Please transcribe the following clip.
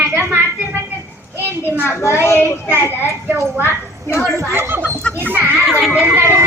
ಮಾಡ್ತಿರ್ಬೇಕಂತ. ಏನ್ ದಿಮಾಕ, ಏನ್ ಸ್ಟೈಲ್ ಯವ್ವ, ನೋಡ್ಬಾರ್ದು. ಇನ್ನ ಗಂಡನ.